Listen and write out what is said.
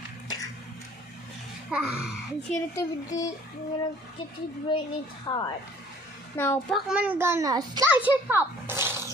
He's gonna get his brain, it's hard. Now Pac-Man gonna slice it up.